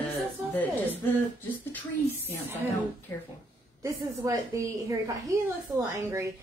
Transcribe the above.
Just the tree scents I don't care for. This is what the Harry Potter, he looks a little angry.